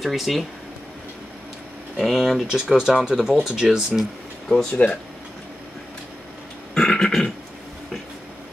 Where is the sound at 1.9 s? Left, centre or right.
Centre.